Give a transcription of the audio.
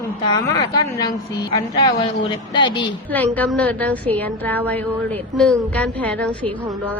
สามารถกั้นรังสีอัลตราไวโอเลตได้ดี แหล่งกำเนิดรังสีอัลตราไวโอเลต 1. การแผ่รังสีของดวง